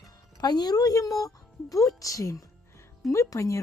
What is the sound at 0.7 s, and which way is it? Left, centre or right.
Speech, left.